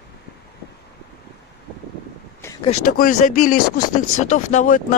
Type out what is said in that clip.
Конечно, такое изобилие искусственных цветов наводит на